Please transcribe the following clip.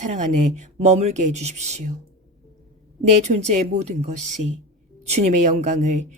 사랑 안에 머물게 해주십시오. 내 존재의 모든 것이 주님의 영광을